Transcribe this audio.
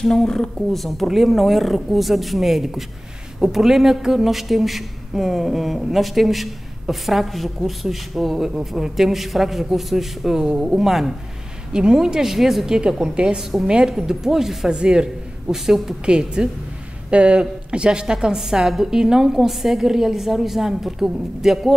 Não recusam. O problema não é a recusa dos médicos. O problema é que nós temos fracos recursos humanos. E muitas vezes o que é que acontece? O médico, depois de fazer o seu piquete, já está cansado e não consegue realizar o exame, porque de acordo